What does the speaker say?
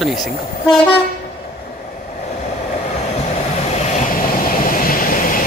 Only a single.